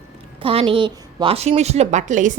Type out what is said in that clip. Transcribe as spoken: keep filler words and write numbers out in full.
కానీ వాషింగ్ మిషన్లో బట్టలు వేసిన.